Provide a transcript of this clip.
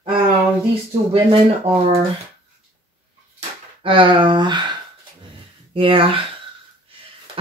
These two women are, yeah.